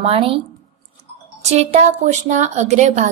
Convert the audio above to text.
પ્રમાણે ચેતાકોષના અગ્રભાગે.